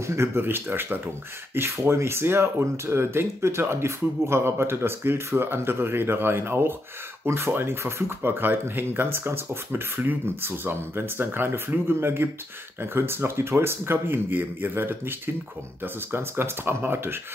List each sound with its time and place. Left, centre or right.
0.0 s speech: right